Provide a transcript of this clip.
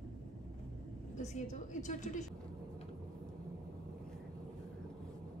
बस ये तो छोटे छोटे।